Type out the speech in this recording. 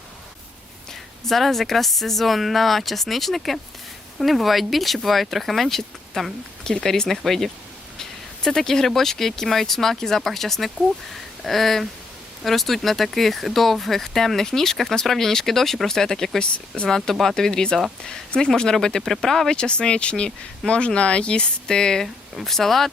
Зараз якраз сезон на часничники. Вони бувають більші, бувають трохи менші, там кілька різних видів. Це такі грибочки, які мають смак і запах часнику, ростуть на таких довгих темних ніжках. Насправді ніжки довші, просто я так якось занадто багато відрізала. З них можна робити приправи часничні, можна їсти в салат.